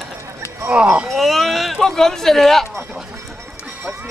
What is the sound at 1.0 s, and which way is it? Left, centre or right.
Speech, centre.